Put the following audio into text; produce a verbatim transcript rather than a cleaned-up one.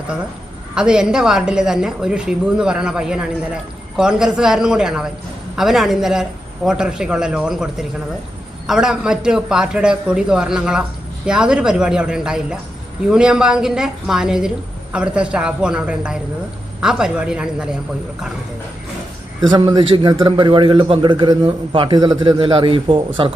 കൊടുത്തത്. അത് എന്റെ വാർഡിൽ തന്നെ ഒരു ഷിബു എന്ന് പറയുന്ന പയ്യനാണ് ഇന്നലെ, കോൺഗ്രസ്സുകാരനും കൂടിയാണ് അവൻ, അവനാണ് ഇന്നലെ ഓട്ടോറിക്ഷയ്ക്കുള്ള ലോൺ കൊടുത്തിരിക്കുന്നത്. അവിടെ മറ്റ് പാർട്ടിയുടെ കൊടി തോരണങ്ങളോ യാതൊരു പരിപാടിയും അവിടെ ഉണ്ടായില്ല. യൂണിയൻ ബാങ്കിന്റെ മാനേജരും അവിടുത്തെ സ്റ്റാഫുമാണ് അവിടെ ഉണ്ടായിരുന്നത്. ആ പരിപാടിയിലാണ് ഇന്നലെ ഞാൻ പോയി ഉദ്ഘാടനം ചെയ്തത്. ഇത് സംബന്ധിച്ച് ഇങ്ങനത്തരം പരിപാടികളിൽ പങ്കെടുക്കരുതെന്ന് പാർട്ടി തലത്തിൽ എന്തെങ്കിലും അറിയിപ്പോ സർക്കുലർ?